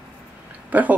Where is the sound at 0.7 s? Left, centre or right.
Right.